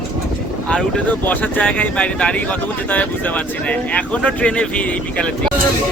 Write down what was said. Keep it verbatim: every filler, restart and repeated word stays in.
আর উঠে তো বসার জায়গায় বাইরে দাঁড়িয়ে কতক্ষণ যেতে হবে বুঝতে পারছি না। এখনো ট্রেনে ভিড় এই বিকালের দিকে।